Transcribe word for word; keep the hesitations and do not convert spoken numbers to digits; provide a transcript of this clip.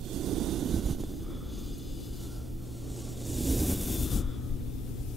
(no speech)